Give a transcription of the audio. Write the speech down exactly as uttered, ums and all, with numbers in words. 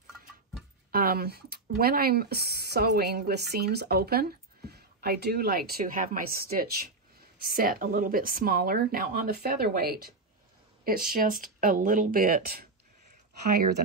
Um, when I'm sewing with seams open, I do like to have my stitch set a little bit smaller. Now on the featherweight, it's just a little bit higher than